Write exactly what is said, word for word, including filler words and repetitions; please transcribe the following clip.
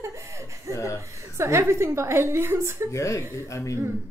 Yeah. So everything but aliens. Yeah, I mean,